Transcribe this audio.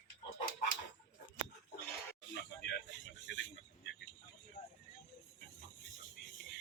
Una sandía de esas buenas. Yo tengo una sandía que.